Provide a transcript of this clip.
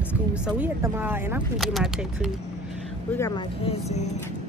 School. So we at the mall and I'm gonna get my tattoo. We got my cousin.